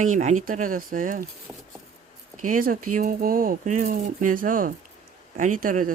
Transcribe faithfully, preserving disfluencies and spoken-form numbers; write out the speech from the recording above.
많이 떨어졌어요. 계속 비 오고 그러면서 많이 떨어졌어요.